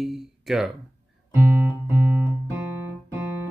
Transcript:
Go.